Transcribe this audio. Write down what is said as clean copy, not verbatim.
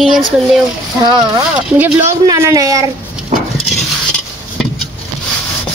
Experience बंदे हो। हाँ। मुझे व्लॉग बनाना ना यार।